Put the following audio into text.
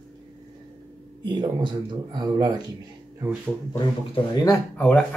Y lo vamos a doblar aquí, miren. Vamos a poner un poquito de harina. Ahora